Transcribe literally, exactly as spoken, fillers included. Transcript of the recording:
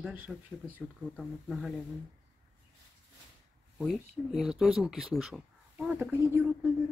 Дальше вообще посёдка вот там вот на галявине. Ой, я зато и звуки слышу. А, так они дерут, наверное.